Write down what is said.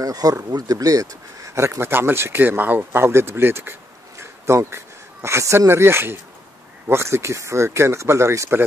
حر ولد بلاد راك ما تعملش كلام مع ولاد بلادك. Donc حسن الرياحي وقت كيف كان قبل رئيس بلد.